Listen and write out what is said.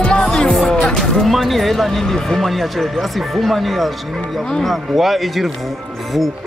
Vumani heiḽani ndi vumani ya tshelede, a si vumani ya zwino ya vhuṅanga. Why i tshi ri vu?